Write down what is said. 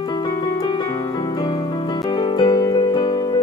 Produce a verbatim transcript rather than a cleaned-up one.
(no speech)